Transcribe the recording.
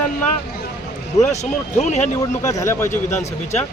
डोळ्यासमोर ठेवून ह्या निवडणुका झाल्या पाहिजे विधानसभेच्या.